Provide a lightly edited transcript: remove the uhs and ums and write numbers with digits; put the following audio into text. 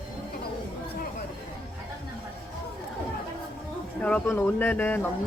여러분, 오늘은